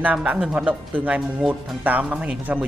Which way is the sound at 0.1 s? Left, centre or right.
Right.